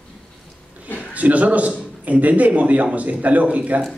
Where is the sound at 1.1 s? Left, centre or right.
Right.